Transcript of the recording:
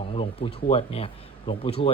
หลวงปู่ทวดเนี่ยหลวงปู่ทวด